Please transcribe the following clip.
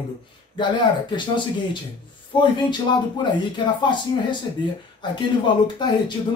Galera, a questão é a seguinte, foi ventilado por aí que era facinho receber aquele valor que está retido.